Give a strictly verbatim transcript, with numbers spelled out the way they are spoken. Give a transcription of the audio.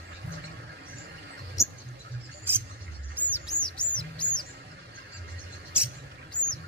(no speech)